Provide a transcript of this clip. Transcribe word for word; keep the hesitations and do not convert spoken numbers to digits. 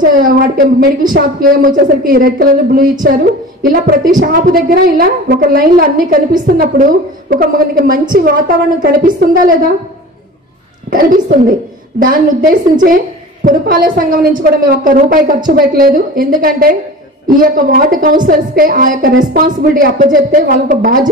వాటికి medical shop ఏమో వచ్చేసరికి red colour blue ఇచ్చారు. ఇలా ప్రతి షాపు దగ్గర ఇలా ఒక లైన్లో అన్ని కనిపిస్తున్నప్పుడు ఒక మనకి మంచి వాతావరణం కనిపిస్తుందా లేదా? కనిపిస్తుంది. దాన్ని ఉద్దేశించే పురపాలక సంఘం నుంచి కూడా మేము ఒక్క రూపాయి ఖర్చు పెట్టలేదు. ఎందుకంటే ఈ యొక్క వార్డు కౌన్సిలర్స్కే ఆ యొక్క రెస్పాన్సిబిలిటీ అప్పచెప్తే వాళ్ళకు బాధ్యత.